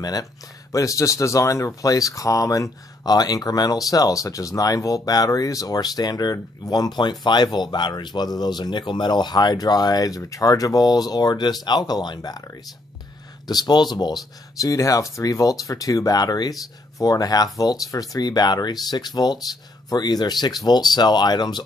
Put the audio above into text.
Minute, but it's just designed to replace common incremental cells such as 9-volt batteries or standard 1.5 volt batteries, whether those are nickel metal hydrides, rechargeables, or just alkaline batteries. Disposables. So you'd have 3 volts for 2 batteries, 4.5 volts for 3 batteries, 6 volts for either 6 volt cell items.